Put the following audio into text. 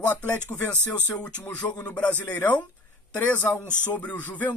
O Atlético venceu seu último jogo no Brasileirão, 3-1 sobre o Juventude.